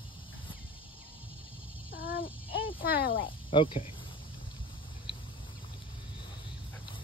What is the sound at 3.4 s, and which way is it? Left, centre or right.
Speech, centre.